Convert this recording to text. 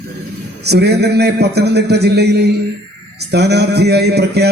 സുരേന്ദ്രനെ പത്തനംതിട്ട ജില്ലയിൽ സ്ഥാനാർത്ഥിയായി.